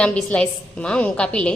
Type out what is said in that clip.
લાંબી સ્લાઇસમાં હું કાપી લઈશ.